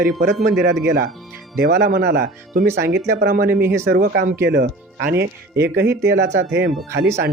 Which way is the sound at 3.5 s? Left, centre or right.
Centre.